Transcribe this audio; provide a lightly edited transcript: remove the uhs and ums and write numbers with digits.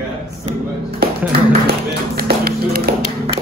So much. Thanks.